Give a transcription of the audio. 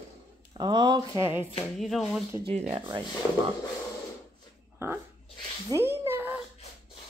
Okay, so you don't want to do that right now, huh? Huh? Xena!